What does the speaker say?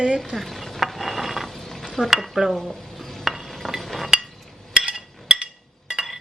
ๆค่ะ ทอดกรอบๆ